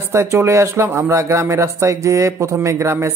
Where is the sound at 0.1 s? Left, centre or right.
Right.